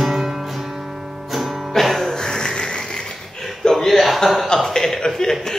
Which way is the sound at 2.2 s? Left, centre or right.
Centre.